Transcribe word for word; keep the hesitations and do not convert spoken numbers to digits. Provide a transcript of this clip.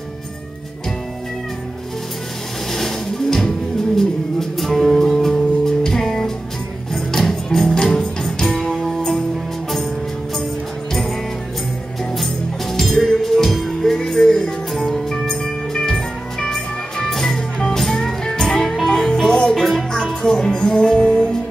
Lord, when I come home.